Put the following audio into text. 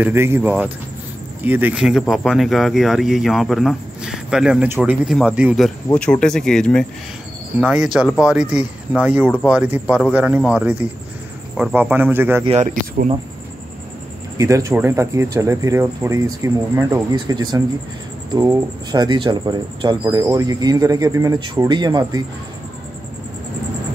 तजर्बे की बात ये देखें कि पापा ने कहा कि यार ये यहाँ पर ना, पहले हमने छोड़ी भी थी मादी उधर, वो छोटे से केज में ना ये चल पा रही थी ना ये उड़ पा रही थी, पर वगैरह नहीं मार रही थी। और पापा ने मुझे कहा कि यार इसको ना इधर छोड़ें ताकि ये चले फिरे और थोड़ी इसकी मूवमेंट होगी इसके जिस्म की, तो शायद ही चल पड़े। और यकीन करें कि अभी मैंने छोड़ी है मादी।